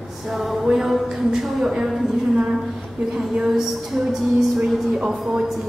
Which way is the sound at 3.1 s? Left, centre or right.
Centre.